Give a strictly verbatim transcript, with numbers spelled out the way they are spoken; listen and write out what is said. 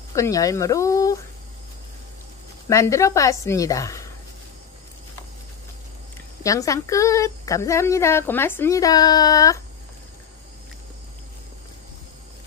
끈 열무로 만들어 봤습니다. 영상 끝. 감사합니다. 고맙습니다.